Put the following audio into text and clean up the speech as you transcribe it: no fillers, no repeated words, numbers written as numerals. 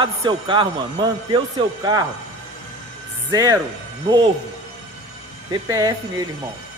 Do seu carro, mano, manter o seu carro zero, novo, TPF nele, irmão.